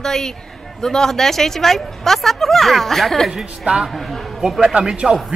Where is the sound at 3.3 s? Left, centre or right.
Centre.